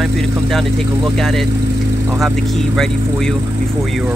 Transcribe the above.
Time for you to come down and take a look at it. I'll have the key ready for you before you